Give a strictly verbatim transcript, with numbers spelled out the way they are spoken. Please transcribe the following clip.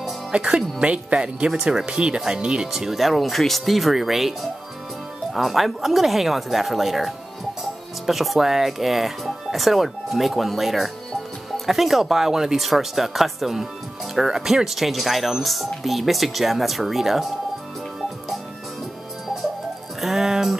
I could make that and give it to Repede if I needed to. That will increase thievery rate. Um, I'm, I'm gonna hang on to that for later. Special flag, eh. I said I would make one later. I think I'll buy one of these first uh, custom, or appearance-changing items. The Mystic Gem, that's for Rita. Um,